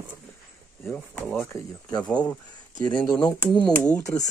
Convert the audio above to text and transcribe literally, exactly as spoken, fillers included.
Viu? Coloca aí, ó, porque a válvula, querendo ou não, uma ou outra.